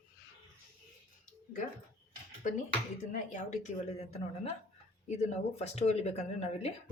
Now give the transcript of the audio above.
ಈಗ ಬನ್ನಿ, ಇದನ್ನು ಯಾವ ರೀತಿ ಹೊಲಿಯೋದು ಅಂತ ನೋಡೋಣ. ಇದು ನಾವು ಫಸ್ಟು ಹೊಲಿಬೇಕಂದ್ರೆ ನಾವಿಲ್ಲಿ.